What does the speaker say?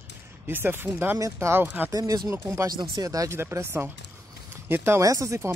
Isso é fundamental, até mesmo no combate da ansiedade e depressão. Então, essas informações.